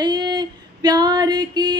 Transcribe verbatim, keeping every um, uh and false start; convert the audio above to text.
प्यार की।